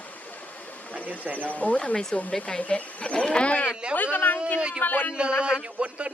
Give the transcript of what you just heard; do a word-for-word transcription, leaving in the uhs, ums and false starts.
มันอยู่ใส่น้อง โอ้ทำไมซูมได้ไกลแท้ โอ้ยเห็นแล้ว โอ้ยกำลังกิน อยู่บน แมลงอยู่นะคะ เลยอยู่บนต้น